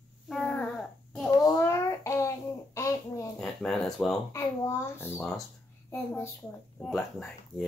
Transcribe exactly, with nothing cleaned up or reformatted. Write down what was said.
Uh, Thor and Ant-Man. Ant-Man as well. And Wasp. And Wasp. And this one. And Black Knight. Yeah.